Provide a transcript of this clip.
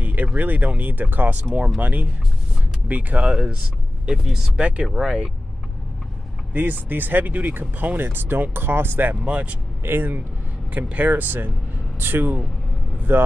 It really don't need to cost more money, because if you spec it right, these heavy duty components don't cost that much in comparison to the